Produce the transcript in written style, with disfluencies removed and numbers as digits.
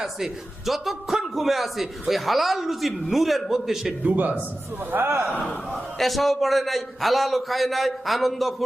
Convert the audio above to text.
আছে, যতক্ষণ ঘুমে আছে ওই হালাল রুজির নূরের মধ্যে সে ডুবা আছে। এসাও পড়ে নাই, হালালও খায় নাই, আনন্দ।